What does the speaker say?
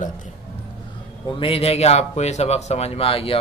है। उम्मीद है कि आपको ये सबक समझ में आ गया।